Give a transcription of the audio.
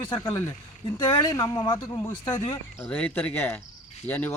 ಸರ್ಕಲಲ್ಲಿ ಇಂತ ಹೇಳಿ ನಮ್ಮ ಮಾತುಗಳು ಮುಗಿಸ್ತಾ ಇದ್ವಿ. ರೈತರಿಗೆ ಏನಿವಾಗ.